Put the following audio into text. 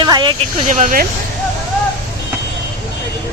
ভাইয়াকে খুঁজে পাবেন।